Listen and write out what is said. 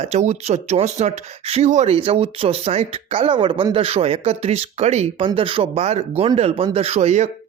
1464, Shihori 1460, Kalavad 1531, Kadi 1512, Gondal 1501.